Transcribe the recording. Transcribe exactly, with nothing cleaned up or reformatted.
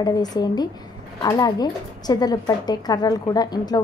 పడవేసేయండి. అలాగే చెదలు పట్టే కర్రలు కూడా ఇంట్లో.